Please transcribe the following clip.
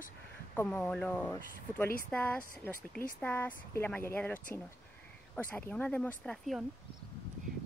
Como los futbolistas, los ciclistas y la mayoría de los chinos. Os haría una demostración.